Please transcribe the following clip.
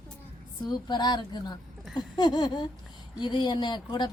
சூப்பராக இருக்குதான். இது என்ன கூட.